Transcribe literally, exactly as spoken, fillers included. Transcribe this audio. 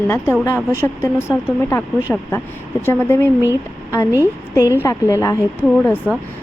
ना तेवढ्या आवश्यकतेनुसार तुम्ही टाकू शकता. त्याच्यामध्ये मी मीठ आणि तेल टाकलेलं आहे थोडंसं.